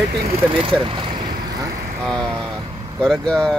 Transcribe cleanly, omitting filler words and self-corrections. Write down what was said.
Relating with the nature ಅಂತ. ಕೊರಗ.